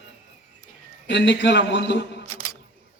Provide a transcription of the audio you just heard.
ఎన్నికల ముందు.